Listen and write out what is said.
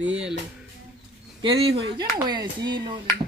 Dígale. ¿Qué dijo? Yo no voy a decirlo.